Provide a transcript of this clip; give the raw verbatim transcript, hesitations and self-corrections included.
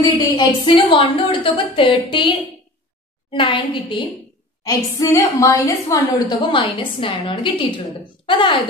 കിട്ടി? എക്സിന് വൺ കൊടുത്തപ്പോ തേർട്ടി നയൻ കിട്ടി, എക്സിന് മൈനസ് വൺ കൊടുത്തപ്പോ മൈനസ് നയൻ ആണ് കിട്ടിയിട്ടുള്ളത്. അതായത്.